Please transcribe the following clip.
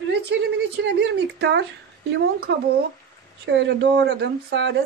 Reçelimin içine bir miktar limon kabuğu şöyle doğradım. Sade.